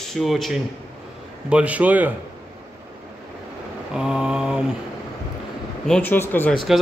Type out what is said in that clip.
Все очень большое. Ну, что сказать?